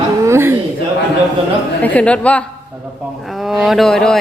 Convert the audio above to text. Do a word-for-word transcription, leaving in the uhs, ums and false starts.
นี่เดี๋ยวขึ้นรถก่อนเนาะ ไปขึ้นรถบ่ ปลากระป๋อง อ๋อโดยโดย